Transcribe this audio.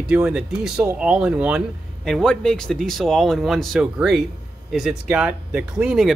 Doing the Diesel All-in-One, and what makes the Diesel All-in-One so great is it's got the cleaning.